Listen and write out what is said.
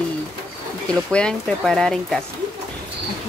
Y que lo puedan preparar en casa. Aquí.